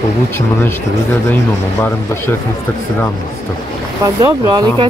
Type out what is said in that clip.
Povučemo nešto videa da imamo, barem do 16. 17. Pa dobro, ali kad